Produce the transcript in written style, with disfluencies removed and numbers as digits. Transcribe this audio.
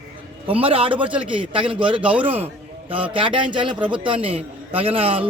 కుమ్మరి ఆడపడుచులకి తగిన గౌరవం కేటాయించాలని ప్రభుత్వాన్ని తగిన.